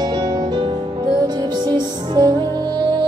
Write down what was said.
The gypsy.